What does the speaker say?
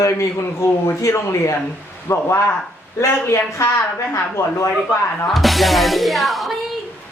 ยมีคุณครูที่โรงเรียน บอกว่าเลิกเรียนค่าแล้วไปหาผัวรวยดีกว่าเนาะยังไงดี ไม่